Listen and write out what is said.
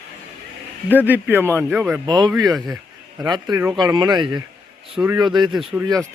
દેદીપ્યમાન છે ભાઈ, ભવ્ય છે. રાત્રિ રોકાણ મનાય છે. સૂર્યોદયથી સૂર્યાસ્ત.